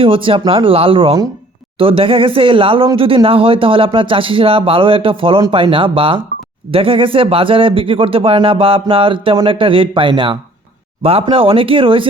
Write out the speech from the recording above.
হচ্ছে আপনার লাল রং। তো দেখা গেছে এই লাল রং যদি না হয় তাহলে আপনার চাষিরা ভালো একটা ফলন পায় না, বা দেখা গেছে বাজারে বিক্রি করতে পারে না, বা আপনার তেমন একটা রেট পায় না, বা আপনার অনেকেই রয়েছে।